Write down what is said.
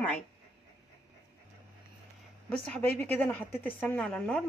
معايا. بصوا حبايبي كده أنا حطيت السمنة على النار.